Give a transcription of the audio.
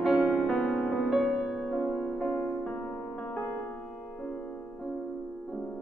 (no speech)